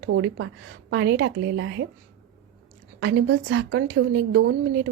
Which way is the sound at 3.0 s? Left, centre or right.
Right.